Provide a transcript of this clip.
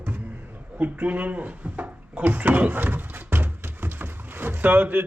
Kutu sadece.